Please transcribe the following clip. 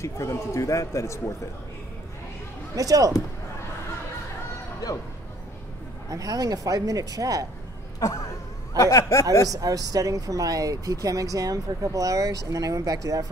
Cheap for them to do that, that it's worth it. Mitchell! Yo. I'm having a 5-minute chat. I was studying for my PChem exam for a couple hours, and then I went back to that for